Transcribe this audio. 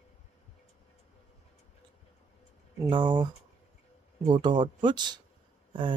Now go to outputs and